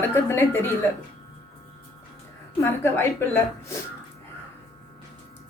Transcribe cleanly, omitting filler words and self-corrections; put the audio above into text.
மறக்கிறதுனே தெரியல, மறக்க வாய்ப்பில்லை.